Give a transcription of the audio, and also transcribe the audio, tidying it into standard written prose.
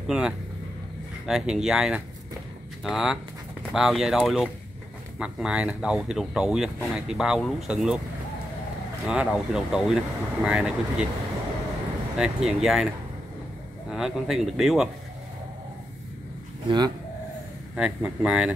Nè. Đây dàn dai nè. Đó, bao dây đôi luôn. Mặt mày nè, đầu thì đầu trụi nè, con này thì bao lú sừng luôn. Đó, đầu thì đầu trụi nè, mặt mày nè cô chú chị. Đây cái dàn dai nè. Đó, có thấy được điếu không? Đó. Đây mặt mày nè.